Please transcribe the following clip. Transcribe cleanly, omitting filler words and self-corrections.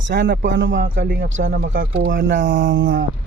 Sana po ano mga kalingap, sana makakuha ng